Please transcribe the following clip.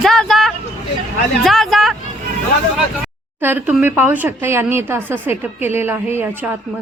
जा जा जा जा. तर तुम्ही पाहू शकता, यांनी इथं असं सेटअप केलेलं आहे याच्या आतमध्ये.